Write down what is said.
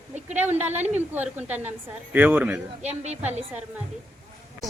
ఇక్కడే ఉండాలని మేము కోరుకుంటున్నాం సార్. ఏ ఊరు మీద? ఎంబీపల్లి సార్ మాది.